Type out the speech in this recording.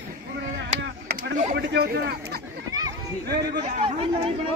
Very good.